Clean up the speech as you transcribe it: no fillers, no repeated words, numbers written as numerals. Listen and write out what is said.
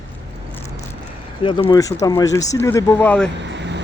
Я думаю, що там майже всі люди бували.